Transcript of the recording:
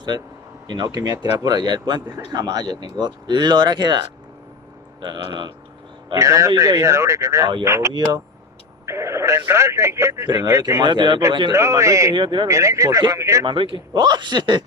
Usted, y no, que me iba a tirar por allá el puente. Jamás, yo tengo lora que dar. No, no, no. Y está muy gay, ¿no? Ay, obvio. Pero no de qué más tirar por quién, por Manrique iba a tirar. ¿Por qué? Por Manrique. ¡Oh, sí!